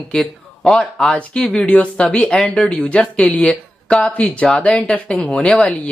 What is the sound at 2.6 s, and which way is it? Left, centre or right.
Speech, left.